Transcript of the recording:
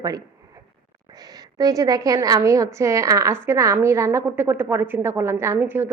পারি। তো এই যে দেখেন আমি হচ্ছে আজকে না আমি রান্না করতে করতে পরে চিন্তা করলাম যে আমি যেহেতু